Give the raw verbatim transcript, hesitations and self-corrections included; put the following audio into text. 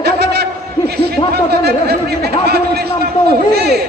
দেখা যাক কি সিদ্ধান্ত দেন রেফারি মিনহাজুল ইসলাম তৌহিদ।